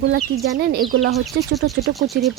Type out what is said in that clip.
এগুলা কি জানেন? এগুলা হচ্ছে ছোট ছোট কচুরি।